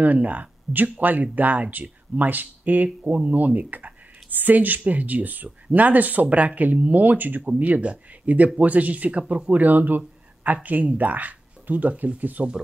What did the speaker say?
De qualidade, mas econômica, sem desperdício. Nada de sobrar aquele monte de comida e depois a gente fica procurando a quem dar tudo aquilo que sobrou.